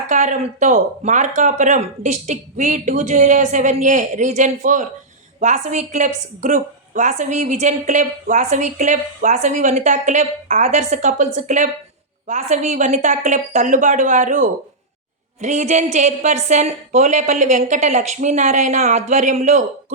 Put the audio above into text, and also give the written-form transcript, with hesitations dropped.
సహకారంతో Markapuram district V207A region 4 Vasavi clubs group, Vasavi vision club, Vasavi club, Vasavi Vanitha club, Adarsh couples club, Vasavi Vanitha club Tallubadu వారు region chairperson Polepally Venkata Lakshminarayana ఆధ్వర్యంలో.